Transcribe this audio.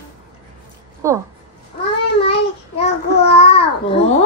को?